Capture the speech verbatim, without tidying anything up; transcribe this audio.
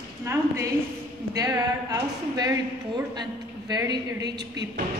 Nowadays, there are also very poor and very rich people.